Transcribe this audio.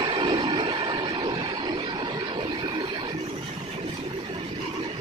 (no speech)